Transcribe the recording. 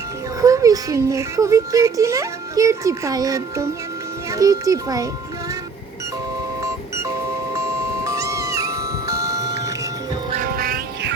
খুবই সুন্দর, খুবই কিউটি না? কিউটি পাই, একদম কিউটি পাই।